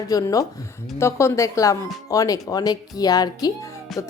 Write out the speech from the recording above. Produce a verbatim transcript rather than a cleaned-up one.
জন্য, তখন দেখলাম অনেক অনেক কি আর কি। তো।